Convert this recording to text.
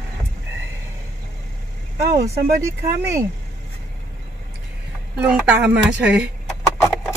Oh, somebody coming. ลุงตามมาเฉย